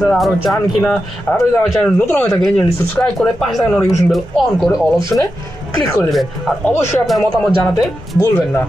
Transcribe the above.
আরও চান কিনা। আর আপনি যদি আমার চ্যানেল নতুন হয়ে থাকেন, চ্যানেলটি সাবস্ক্রাইব করে পাশে থাকা notification bell on করে অল অপশনে ক্লিক করে দেবেন। আর অবশ্যই আপনার মতামত জানাতে ভুলবেন না।